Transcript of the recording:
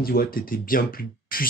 Dit ouais, t'étais bien plus puissant.